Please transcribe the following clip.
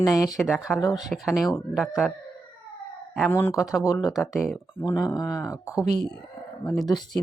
এসে দেখালো, সেখানেও ডাক্তার এমন কথা বলল, তাতে মনে খুবই মানে দুশ্চিন্তা।